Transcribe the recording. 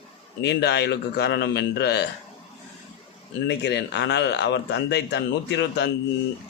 நீண்ட ஆயுளுக்கு காரணம் என்று நினைக்கிறேன். ஆனால் அவர் தந்தை தன் 125.